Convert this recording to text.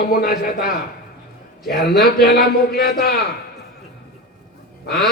નાખ્યા હતા, ઝેરના પ્યાલા મોકલ્યા હતા.